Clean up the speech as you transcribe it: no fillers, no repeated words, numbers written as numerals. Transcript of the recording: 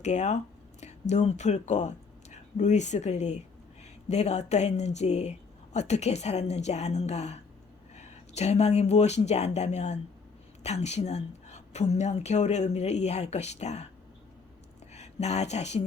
볼게요. 눈풀꽃, 루이스 글릭. 내가 어떠했는지 어떻게 살았는지 아는가? 절망이 무엇인지 안다면 당신은 분명 겨울의 의미를 이해할 것이다. 나 자신이.